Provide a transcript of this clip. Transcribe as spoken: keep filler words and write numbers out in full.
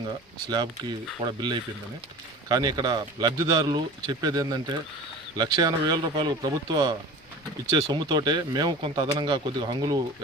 స్లాబ్కి కూడా బిల్ అయిపోయిందని. కానీ ఇక్కడ లబ్ధిదారులు చెప్పేది ఏంటంటే, లక్ష ఎనభై వేల రూపాయలు ప్రభుత్వ ఇచ్చే సొమ్ముతోటే మేము కొంత అదనంగా కొద్దిగా హంగులు.